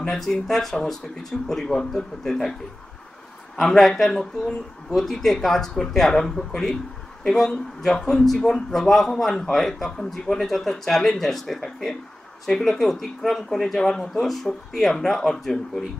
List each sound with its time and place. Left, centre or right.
0.1 s a man's voice: centre
3.6 s a man's voice: centre